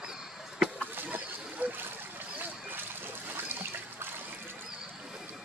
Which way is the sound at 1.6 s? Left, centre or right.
Right.